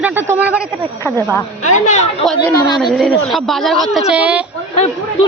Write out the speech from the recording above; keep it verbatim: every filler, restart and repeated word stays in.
তোমার বাড়িতে ভিক্ষা দেবা। কয়দিন মনে মনে সব বাজার করতেছে।